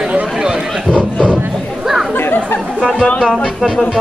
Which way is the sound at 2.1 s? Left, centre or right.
Left.